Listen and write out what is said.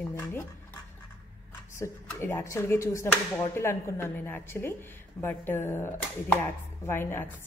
So ఇది యాక్చువల్గా చూసినప్పుడు బాటిల్ అనుకున్నాను నేను యాక్చువల్లీ, బట్ ఇది వైన్.